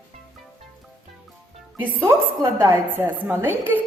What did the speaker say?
Пісок складається з маленьких